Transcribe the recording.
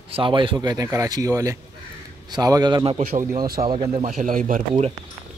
सावा इसको कहते हैं कराची वाले। सावा का अगर मैं आपको शौक दिखाऊँ तो सावा के अंदर माशाल्लाह भाई भरपूर है।